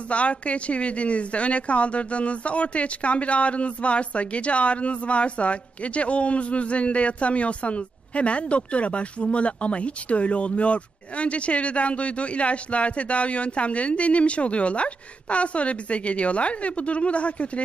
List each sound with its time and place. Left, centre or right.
0.1 s a woman's voice: left